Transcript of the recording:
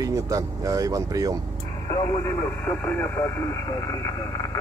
Принято, Иван, прием. Да, Владимир, все принято, отлично, отлично.